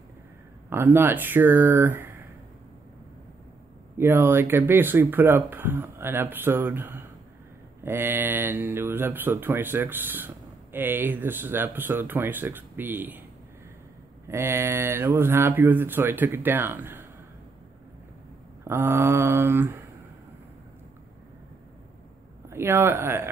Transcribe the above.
I'm not sure, you know, like I basically put up an episode and it was episode 26A. This is episode 26B. And I wasn't happy with it, so I took it down. You know, I